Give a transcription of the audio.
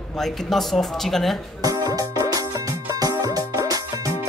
भाई कितना soft chicken है।